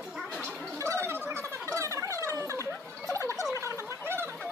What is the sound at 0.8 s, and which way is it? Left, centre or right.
Gargling, right.